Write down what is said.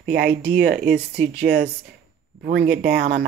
The idea is to just bring it down a